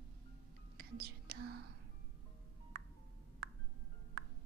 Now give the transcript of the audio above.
感觉到。